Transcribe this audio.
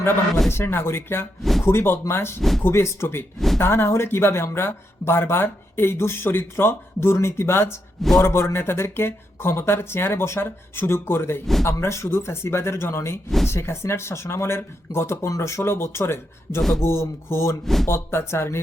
আমরা বাংলাদেশের নাগরিকরা খুবই বদমাশ, খুবই স্টুপিড। তা না হলে কিভাবে আমরা বারবার এই দুশ্চরিত্র, দুর্নীতিবাজ বড় বড় নেতাদেরকে ক্ষমতার চেয়ারে বসার সুযোগ করে দেই? আমরা শুধু ফ্যাসিবাদের জননী শেখ হাসিনার শাসনামলের গত 15-16 বছরের যত গুম, খুন, অত্যাচার,